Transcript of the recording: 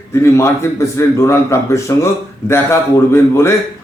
তিনি মার্কিন president Donald ট্রাম্পের সঙ্গে দেখা করবেন বলে।